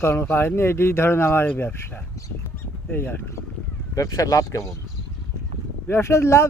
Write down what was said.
কর্ম পারিনি, এটাই ধরেন আমার এই ব্যবসা, এই আর কি। ব্যবসার লাভ কেমন? ব্যবসার লাভ।